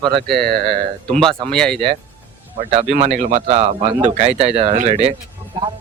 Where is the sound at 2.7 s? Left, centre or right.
Right.